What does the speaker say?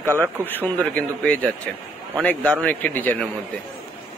Colour খুব সুন্দর কিন্তু পেয়ে যাচ্ছেন, অনেক দারুণ একটি ডিজাইনের মধ্যে।